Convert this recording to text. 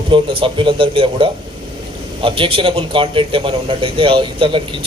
ఉన్న సభ్యులందరి మీద కూడా అబ్జెక్షనబుల్ కాంటెంట్ ఏమైనా ఉన్నట్టయితే ఇతరులను.